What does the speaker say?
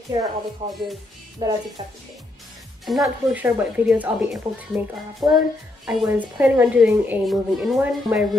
Here are all the colleges that I was accepted to. I'm not totally sure what videos I'll be able to make or upload. I was planning on doing a moving in one. My